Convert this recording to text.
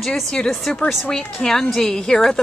Introduce you to Supersweet Candy here at the